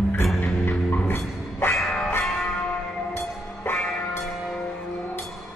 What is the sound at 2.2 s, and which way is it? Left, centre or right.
Church bell, centre.